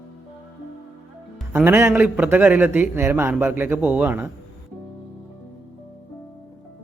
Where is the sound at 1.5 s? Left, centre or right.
Centre.